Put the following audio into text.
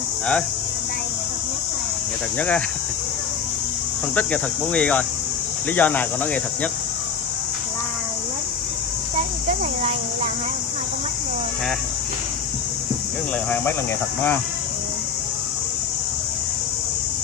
Hả? Đây nghệ thuật nhất này. Nghệ thuật nhất á. Phân tích nghệ thuật bố nghi rồi. Lý do nào còn nói nghệ thuật nhất? Là nó cái này là hai con mắt rồi. Ha. Cái là hai mắt là nghệ thuật đúng không? Ừ.